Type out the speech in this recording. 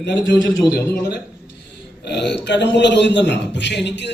എല്ലാവരും ചോദിച്ചൊരു ചോദ്യം, അത് വളരെ കഴമ്പുള്ള ചോദ്യം തന്നെയാണ്. പക്ഷെ എനിക്ക്